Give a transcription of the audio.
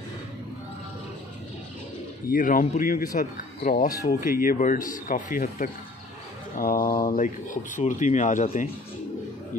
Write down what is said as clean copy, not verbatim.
ये रामपुरियों के साथ क्रॉस हो के ये बर्ड्स काफ़ी हद तक लाइक खूबसूरती में आ जाते हैं।